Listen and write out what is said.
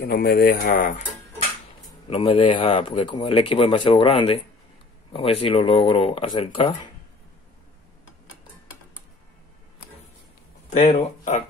Que no me deja, porque como el equipo es demasiado grande, vamos a ver si lo logro acercar. Pero